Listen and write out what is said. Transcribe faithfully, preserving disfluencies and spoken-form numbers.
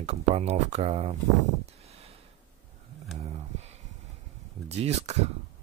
Компоновка, диск.